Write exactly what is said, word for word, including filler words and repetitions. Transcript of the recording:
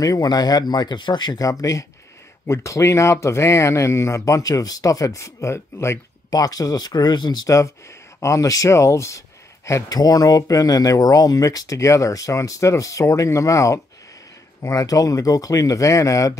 Me, when I had my construction company, would clean out the van and a bunch of stuff had, uh, like boxes of screws and stuff on the shelves, had torn open, and they were all mixed together. So instead of sorting them out, when I told them to go clean the van out,